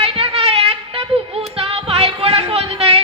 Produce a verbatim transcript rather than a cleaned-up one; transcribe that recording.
এটা নয় একটা ফুপু, তাও ভাই পড়া খোঁজ নেয়।